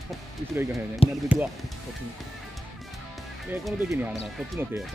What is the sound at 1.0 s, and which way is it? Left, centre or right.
Speech, centre.